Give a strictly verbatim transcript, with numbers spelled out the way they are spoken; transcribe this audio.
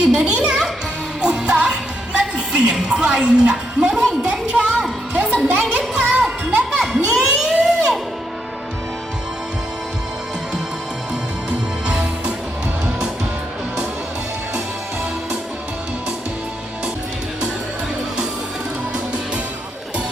หยุดเดี๋ยวนี้นะ อุตตะนั่นเสียงใครน่ะ มนต์แห่งจันทราจงสำแดงฤทธาณบัดนี้